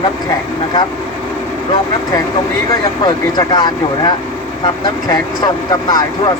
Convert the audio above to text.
น้ำแข็งนะครับ โรงน้ำแข็งตรงนี้ก็ยังเปิดกิจการอยู่นะฮะทำน้ำแข็งส่งจำหน่ายทั่ว